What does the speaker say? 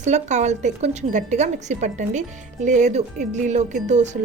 కావాలంటే కొంచెం గట్టిగా మిక్సీ పట్టండి, లేదు ఇడ్లీలోకి దోశ.